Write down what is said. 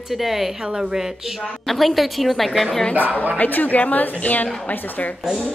Today, hella rich. I'm playing 13 with my grandparents, my two grandmas, and my sister.